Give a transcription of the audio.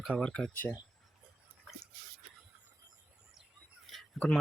খাবার খাচ্ছে। এখন।